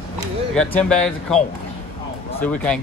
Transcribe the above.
We got 10 bags of corn. See if we can't.